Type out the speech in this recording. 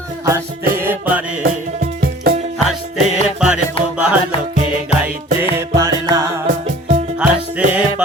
হাসতে পারে, হাসতে পারে বোবা লোকে গাইতে পারে না, হাসতে।